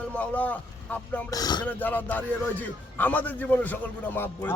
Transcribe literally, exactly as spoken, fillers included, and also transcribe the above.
মাওলা, আপনি আমরা এখানে যারা দাঁড়িয়ে রয়েছি, আমাদের জীবনের সকল গুনাহ মাফ করে।